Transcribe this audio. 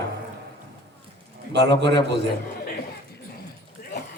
ভালো করে বুঝেন।